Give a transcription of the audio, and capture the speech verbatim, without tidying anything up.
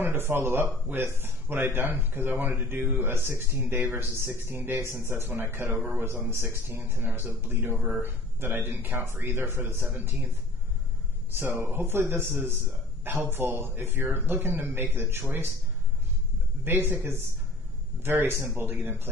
Wanted to follow up with what I'd done because I wanted to do a sixteen day versus sixteen day, since that's when I cut over was on the sixteenth, and there was a bleed over that I didn't count for either for the seventeenth. So hopefully this is helpful if you're looking to make the choice. Basic is very simple to get in place.